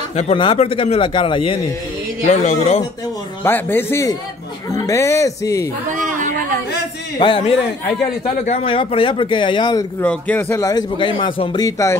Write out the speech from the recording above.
No es por nada, pero te cambió la cara la Jenny. Sí, lo logró. Vaya, Bessie. Bessie. Vaya, miren, hay que alistar lo que vamos a llevar para allá porque allá lo quiere hacer la Bessie porque hay más sombrita.